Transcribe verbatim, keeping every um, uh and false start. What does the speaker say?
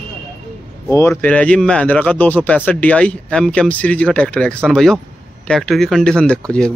और फिर है जी महिंद्रा का दो सौ पैंसठ D I M K M series का ट्रैक्टर है किसान भाइयों। ट्रैक्टर की कंडीशन देखो जी एक।